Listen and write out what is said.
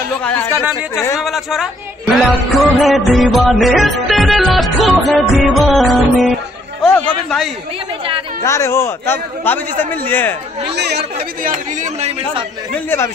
लोग आया। किसका नाम ये चश्मा वाला छोरा? लाखों है दीवाने तेरे, लाखों है दीवाने। ओ गोविंद भाई जा रहे हो तब भाभी जी से मिल लिए? मिल लिए यार, भाभी तो यार रील बनाई मेरे साथ में। मिल लिए भाभी।